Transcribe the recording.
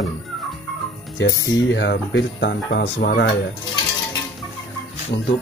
Jadi hampir tanpa suara ya. Untuk